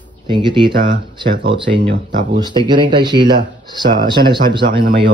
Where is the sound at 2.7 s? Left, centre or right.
Centre.